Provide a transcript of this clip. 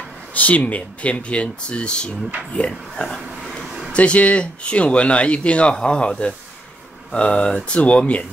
信勉翩翩知行远啊。这些训文呢，一定要好好的，自我勉。